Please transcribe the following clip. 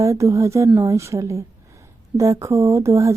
2009 সালের। দেখো।